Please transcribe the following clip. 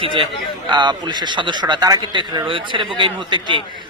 যে পুলিশের সদস্যরা তারা কিন্তু এখানে রয়েছেন এবং এই মুহূর্তে একটি